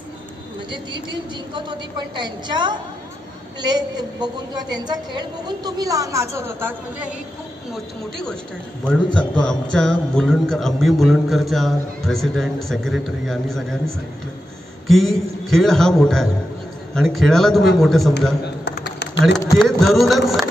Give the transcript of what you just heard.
म्हणजे ती टीम जिंकत होती, पण त्यांच्या प्ले बघून किंवा त्यांचा खेळ बघून तुम्ही नाचत होतात, म्हणजे ही खूप मोठी गोष्ट आहे. म्हणून सांगतो, आमच्या मुलुंडकर, आम्ही मुलुंडकरच्या प्रेसिडेंट, सेक्रेटरी यांनी सगळ्यांनी सांगितलं की खेळ हा मोठा आहे आणि खेळाला तुम्ही मोठं समजा आणि ते धरूनच.